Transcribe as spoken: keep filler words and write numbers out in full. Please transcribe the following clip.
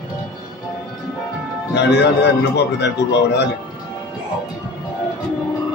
Dale, dale, dale, no puedo apretar el turbo ahora, dale.